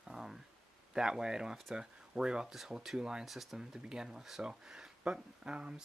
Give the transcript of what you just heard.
That way I don't have to worry about this whole two-line system to begin with. So, but